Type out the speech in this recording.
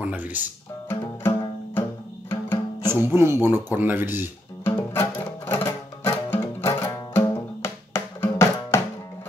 Coronavirus. Sumbunun bono coronavirus.